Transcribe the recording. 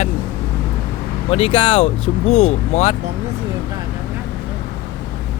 น วันที่ 9 ชมพู่มอส มองนี่สิการงาน